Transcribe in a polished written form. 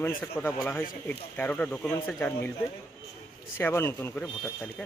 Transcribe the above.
ডকুমেন্টসের কথা বলা হয়েছে, এই 13টা ডকুমেন্টসে যার মিলবে সে আবার নতুন করে ভোটার তালিকায়।